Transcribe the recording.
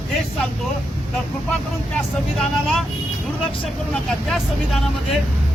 देश चालतो. तर कृपा करून त्या संविधानाला दुर्लक्ष करू नका. त्या संविधानामध्ये.